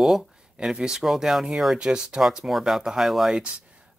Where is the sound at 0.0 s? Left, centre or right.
Centre.